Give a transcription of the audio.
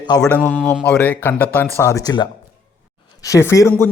അവിടെ നിന്നൊന്നും അവരെ കണ്ടെത്താൻ സാധിച്ചില്ല. ഷെഫീറും.